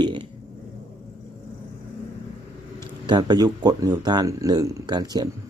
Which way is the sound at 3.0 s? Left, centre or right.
Centre.